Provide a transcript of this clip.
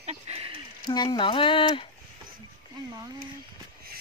ងាញ់ហ្មងងាញ់ហ្មង។